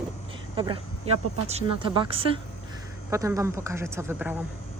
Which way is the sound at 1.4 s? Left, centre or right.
Centre.